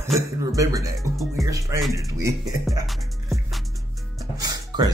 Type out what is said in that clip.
Remember that. We are strangers. We crazy.